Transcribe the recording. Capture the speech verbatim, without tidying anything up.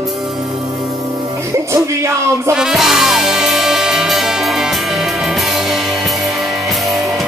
Into the arms of a lie.